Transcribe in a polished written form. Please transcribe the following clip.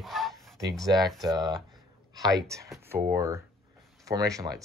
The exact height for formation lights.